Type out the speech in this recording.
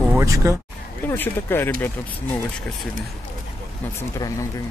Короче, такая, ребята, обстановочка сегодня на центральном рынке.